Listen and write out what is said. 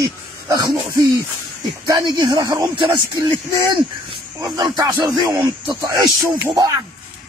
اخنق فيه. التاني جه آخر، قمت ماسك الاثنين وفضلت اعصر فيهم، قمت طقشهم في بعض.